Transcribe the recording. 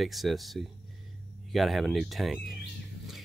Fix this, you got to have a new tank.